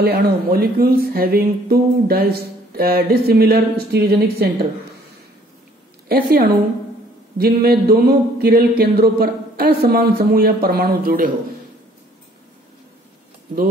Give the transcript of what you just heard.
वाले अणु, molecules having two dissimilar stereogenic centre, ऐसे अणु जिनमें दोनों किरल केंद्रों पर असमान समूह या परमाणु जुड़े हो। दो।